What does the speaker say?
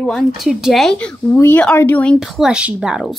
Today we are doing plushie battles.